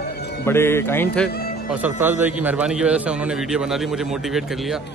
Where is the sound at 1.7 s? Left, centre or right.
Centre.